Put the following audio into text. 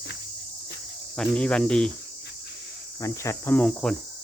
วันนี้วันดี วันฉัตรพระมงคล